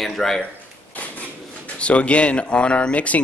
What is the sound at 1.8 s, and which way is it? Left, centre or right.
Speech, left.